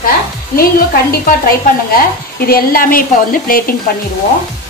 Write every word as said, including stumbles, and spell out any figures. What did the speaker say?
நீங்களும் கண்டிப்பாக ட்ரை பண்ணுங்க. இது எல்லாமே இப்போ வந்து பிளேட்டிங் பண்ணிடுவோம்.